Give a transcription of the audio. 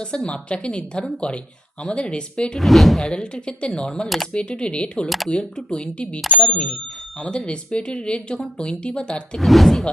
মাত্রাকে নির্ধারণ করে। আমাদের রেসপিরেটরি রেট অ্যাডাল্টের ক্ষেত্রে normal respiratory rate হলো 12 to 20 beat per minute. আমাদের রেসপিরেটরি রেট যখন 20 বা তার থেকে বেশি হয়।